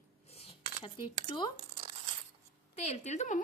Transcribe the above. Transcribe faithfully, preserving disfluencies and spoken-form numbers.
সাথে একটু তেল। তেল তো।